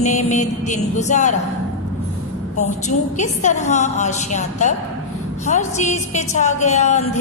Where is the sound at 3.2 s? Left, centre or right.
Centre.